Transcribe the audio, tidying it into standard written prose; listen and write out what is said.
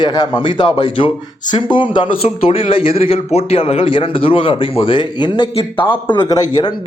மமிதா பைஜு. சிம்புவும் தனுஷும் தொழிலில் எதிரிகள், போட்டியாளர்கள், இரண்டு துருவங்கள் அப்படிங்கும்போது இன்னைக்கு டாப்பில் இருக்கிற இரண்டு